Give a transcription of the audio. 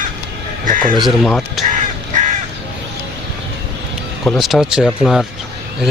এটা কলেজের মাঠ। কলেজটা হচ্ছে আপনার।